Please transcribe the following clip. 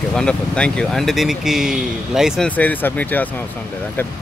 Wonderful, thank you. And దీనికి licence ఏది submit చేయాల్సిన అవసరం లేదు అంటే?